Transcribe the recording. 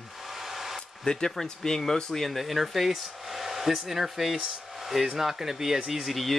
The difference being mostly in the interface. This interface is not going to be as easy to use.